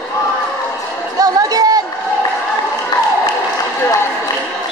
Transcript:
Go, Logan!